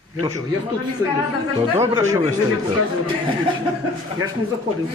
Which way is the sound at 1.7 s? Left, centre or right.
Centre.